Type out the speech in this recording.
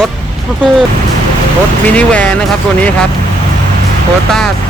รถตู้ รถมินิแวนนะครับตัวนี้ครับ โตโยต้า